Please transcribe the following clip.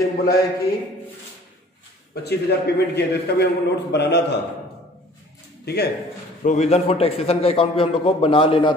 बोला है कि 25,000 पेमेंट किए, तो इसका भी हमको नोट्स बनाना था, ठीक है। Provision for taxation का अकाउंट भी हम लोग को बना लेना।